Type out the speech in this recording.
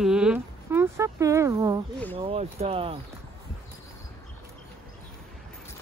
Non sapevo. Sì, una volta.